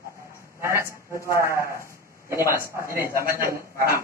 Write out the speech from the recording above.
Nah, sabarlah. Ini Mas, ini sampean yang paham.